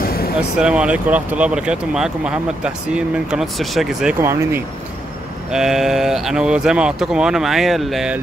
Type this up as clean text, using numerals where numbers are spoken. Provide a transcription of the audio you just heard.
السلام عليكم ورحمة الله وبركاته. معاكم محمد تحسين من قناة السيرشجي. ازيكم عاملين إيه؟ أنا زي ما وعدتكم وأنا معايا.